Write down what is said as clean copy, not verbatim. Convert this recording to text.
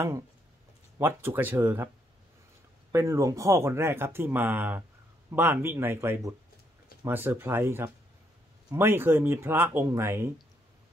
วัดจุกเชอครับ เป็นหลวงพ่อคนแรกครับที่มาบ้านวินัยไกรบุตร มาเซอร์ไพรส์ครับ ไม่เคยมีพระองค์ไหน